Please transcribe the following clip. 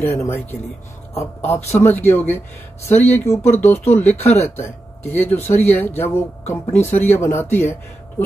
रहनुमाई के लिए। अब आप समझ गए होंगे, सरिये के ऊपर दोस्तों लिखा रहता है कि ये जो सरिया है, जब वो कंपनी सरिया बनाती है तो।